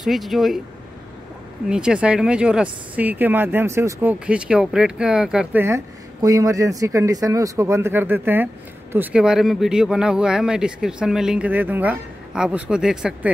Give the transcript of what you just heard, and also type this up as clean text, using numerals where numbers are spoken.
Switch जो नीचे side में जो रस्सी के माध्यम से उसको खींच के ऑपरेट करते हैं, कोई इमरजेंसी कंडीशन में उसको बंद कर देते हैं, तो उसके बारे में वीडियो बना हुआ है, मैं डिस्क्रिप्शन में लिंक दे दूंगा, आप उसको देख सकते हैं।